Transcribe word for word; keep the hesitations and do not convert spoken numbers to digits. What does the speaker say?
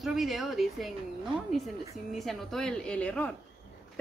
Otro video dicen, no, ni se, ni se notó el, el error.